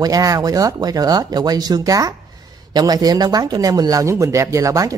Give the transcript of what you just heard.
Quay A, quay S, quay RS và quay xương cá. Dòng này thì em đang bán cho anh em mình là những bình đẹp về là bán cho.